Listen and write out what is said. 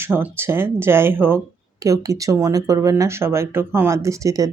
হচ্ছে। যাই হোক, কেউ কিছু মনে করবেন না, সবাই একটু ক্ষমা দৃষ্টিতে।